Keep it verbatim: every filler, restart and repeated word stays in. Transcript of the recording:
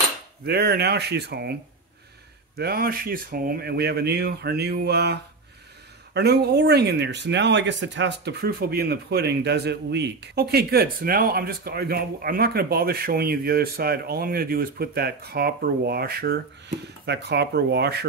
There, now she's home. Now she's home, and we have a new, our new, uh, our new O-ring in there. So now I guess the test, the proof will be in the pudding. Does it leak? Okay, good. So now I'm just, I'm not gonna bother showing you the other side. All I'm gonna do is put that copper washer, that copper washer.